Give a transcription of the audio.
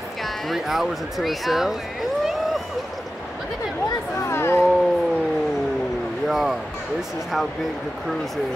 Guys. 3 hours until it sails? Hours. Look at the water. Whoa, y'all. This is how big the cruise is.